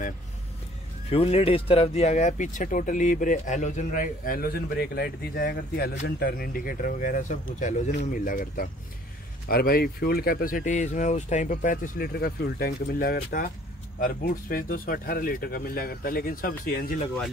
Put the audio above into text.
Fuel lid इस तरफ दिया गया है, पीछे totally halogen brake light दी जाया करती, halogen turn indicator वगैरह सब कुछ हेलोजन में मिला करता। और भाई फ्यूल कैपेसिटी इसमें उस टाइम पे 35 लीटर का फ्यूल टैंक मिला करता और boot space 218 litre का मिला करता, लेकिन सब CNG लगवा।